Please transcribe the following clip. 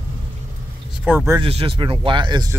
This poor bridge has just been it's just